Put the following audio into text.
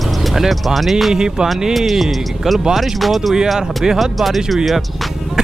अरे पानी ही पानी। कल बारिश बहुत हुई है यार, बेहद बारिश हुई है।